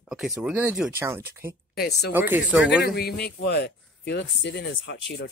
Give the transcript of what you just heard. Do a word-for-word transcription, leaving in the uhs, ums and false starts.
Okay, so we're gonna do a challenge, okay? Okay, so we're, okay, so we're, we're gonna remake what Felix did in his hot Cheeto.